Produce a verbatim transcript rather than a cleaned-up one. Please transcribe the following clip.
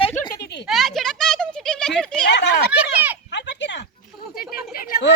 चिडते ती. ए, चिडत नाही, तुमची टीम चिडते. हाल पटकी ना. तुमची टीम चिडल्यामुळे.